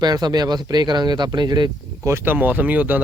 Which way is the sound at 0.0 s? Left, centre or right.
Right.